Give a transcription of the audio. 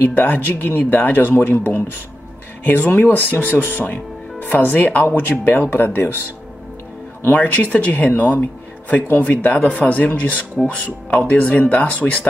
E dar dignidade aos moribundos. Resumiu assim o seu sonho: fazer algo de belo para Deus. Um artista de renome foi convidado a fazer um discurso ao desvendar sua